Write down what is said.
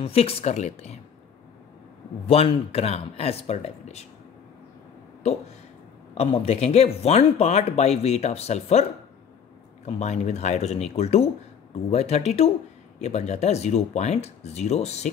Fix कर लेते हैं 1 ग्राम as per definition. तो हम अब देखेंगे 1 part by weight of sulphur combined with hydrogen equal to 2/32, ये बन जाता है 0.06।